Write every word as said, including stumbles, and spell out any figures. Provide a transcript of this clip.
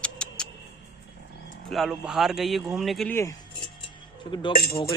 फिलहाल वो बाहर गई है घूमने के लिए क्योंकि डॉग भौंक रहे।